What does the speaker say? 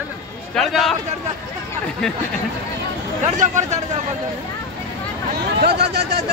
चढ़ जाओ, चढ़ जाओ, चढ़ जाओ, पर चढ़ जाओ, पर चढ़ जाओ, जाओ जाओ जाओ।